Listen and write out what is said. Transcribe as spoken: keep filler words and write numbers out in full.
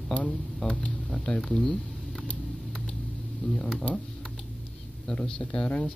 On off, ada bunyi. Ini on off. Terus sekarang.